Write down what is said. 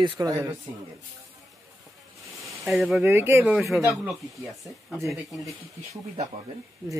Use করা যাবে। Single. এই যে বেবিকে এইভাবে সুবিধাগুলো কি কি আছে, আপনি এটা কিনলে কি কি সুবিধা পাবেন?